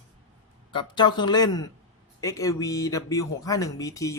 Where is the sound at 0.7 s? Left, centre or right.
Centre.